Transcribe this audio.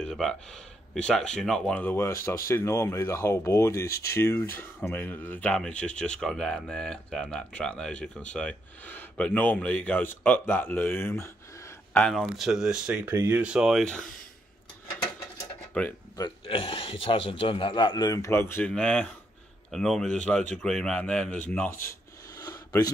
About it's actually not one of the worst I've seen. Normally the whole board is chewed. I mean, the damage has just gone down there, down that track there, as you can see. But normally it goes up that loom and onto the CPU side. But it hasn't done that. That loom plugs in there, and normally there's loads of green around there, and there's not. But it's